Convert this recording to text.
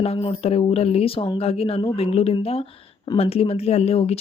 ಚೆನ್ನಾಗಿ ನೋಡ್ತಾರೆ ಊರಲ್ಲಿ. ಸೊ ಹಂಗಾಗಿ ನಾನು ಬೆಂಗಳೂರಿಂದ ಮಂತ್ಲಿ ಮಂತ್ಲಿ ಅಲ್ಲೇ ಹೋಗಿ.